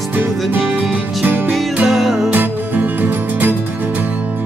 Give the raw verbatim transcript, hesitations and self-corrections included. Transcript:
To the need to be loved.